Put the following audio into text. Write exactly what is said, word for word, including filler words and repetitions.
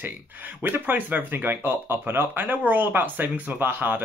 With the price of everything going up, up and up, I know we're all about saving some of our hard